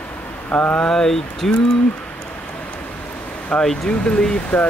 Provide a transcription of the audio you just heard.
I do believe that